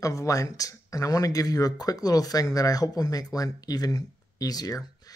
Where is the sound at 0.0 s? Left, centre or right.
Left.